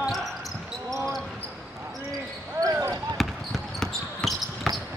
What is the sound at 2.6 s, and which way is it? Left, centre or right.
Basketball bounce, right.